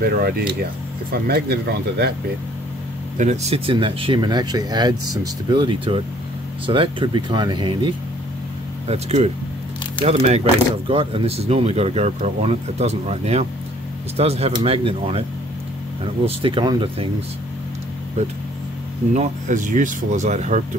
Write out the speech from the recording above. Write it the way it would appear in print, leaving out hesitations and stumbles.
Better idea here. If I magnet it onto that bit, then it sits in that shim and actually adds some stability to it. So that could be kind of handy. That's good. The other MagBase I've got, and this has normally got a GoPro on it, it doesn't right now. This does have a magnet on it, and it will stick onto things, but not as useful as I'd hoped it